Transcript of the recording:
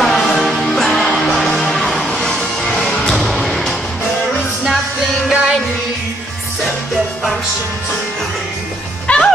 There is nothing I need except the function to live.